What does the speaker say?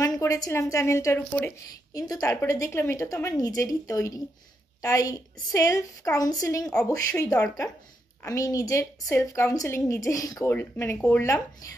করেছিলাম চ্যানেলটার উপরে, কিন্তু তারপরে দেখলাম এটা তো আমার নিজেরই তৈরি। তাই সেলফ কাউন্সিলিং অবশ্যই দরকার। আমি নিজের সেলফ কাউন্সিলিং নিজেই করলাম।